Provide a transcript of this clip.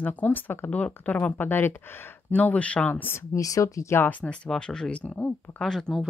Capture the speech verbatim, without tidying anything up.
Знакомство, которое, которое вам подарит новый шанс, внесет ясность в вашу жизнь, ну, покажет новый.